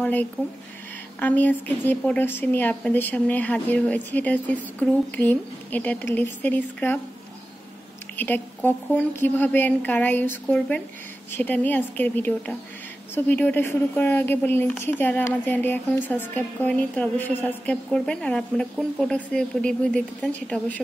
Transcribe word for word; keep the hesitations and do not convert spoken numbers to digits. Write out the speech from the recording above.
আলাইকুম। আমি আজকে যে প্রোডাক্টটি নিয়ে আপনাদের সামনে হাজির হয়েছি এটা হচ্ছে স্ক্রু ক্রিম। এটা একটা লিপসের স্ক্রাব। এটা কখন, কিভাবে অ্যান্ড কারা ইউজ করবেন সেটা নিয়ে আজকের ভিডিওটা। সো ভিডিওটা শুরু করার আগে বলে নিচ্ছি, যারা আমার চ্যানেলটি এখনও সাবস্ক্রাইব করেনি তারা অবশ্যই সাবস্ক্রাইব করবেন, আর আপনারা কোন প্রোডাক্টের উপর রিভিউ দেখতে চান সেটা অবশ্যই।